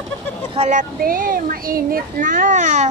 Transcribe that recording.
Halate, mainit na.